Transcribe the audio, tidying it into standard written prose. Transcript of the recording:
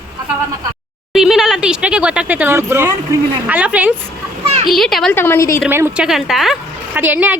Criminal ಅಂತ ಇಷ್ಟಕ್ಕೆ ಗೊತ್ತಾಗ್ತೈತೆ ನೋಡು ಗುರು. ಅಲ್ಲ ಫ್ರೆಂಡ್ಸ್, ಇಲ್ಲಿ ಟವಲ್ ತಗೊಂಬಂದಿದ್ದೆ ಇದ್ರ ಮೇಲೆ ಮುಚ್ಚಾಕ ಅಂತ. ಅದು ಎಣ್ಣೆ.